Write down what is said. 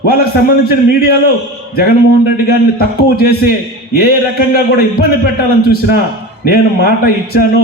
వాళ్ళకి సంబంధించిన మీడియాలో జగన్మోహన్ రెడ్డి గారిని తక్కువ చేసి ఏ రకంగా కూడా ఇబ్బంది పెట్టాలని చూసినా నేను మాట ఇచ్చాను.